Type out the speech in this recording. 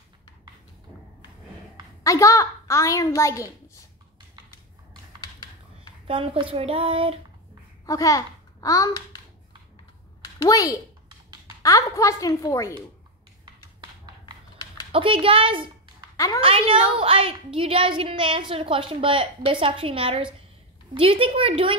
I got iron leggings. Found the place where I died. Okay. Wait. I have a question for you. Okay, guys. I don't know. You guys didn't answer the question, but this actually matters. Do you think we're doing